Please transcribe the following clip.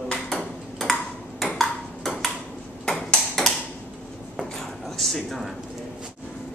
God, I look sick, don't I?